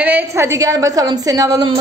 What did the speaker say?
Evet, hadi gel bakalım, seni alalım.